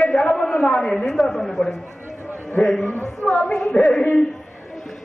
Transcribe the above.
ಜಲವನ್ನು ನಾನು ಎಲ್ಲಿಂದ ತಂದು ಕೊಡಲಿ ದೇವಿ? ಸ್ವಾಮಿ. ದೇವಿ.